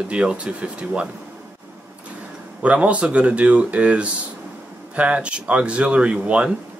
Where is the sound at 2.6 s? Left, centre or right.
Centre.